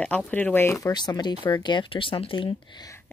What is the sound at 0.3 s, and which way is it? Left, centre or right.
Speech, left.